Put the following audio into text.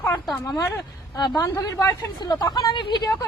করতাম, আমার বান্ধবীর বয়ফ্রেন্ড ছিল, তখন আমি ভিডিও।